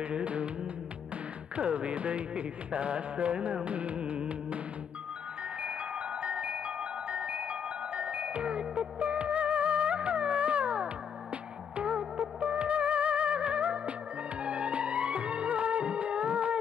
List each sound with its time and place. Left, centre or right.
0.0 s music: right
1.6 s music: right
6.2 s music: right